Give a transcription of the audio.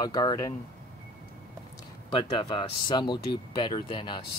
Garden, but some will do better than